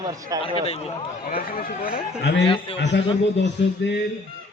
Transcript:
আমি আশা করব দর্শকদের।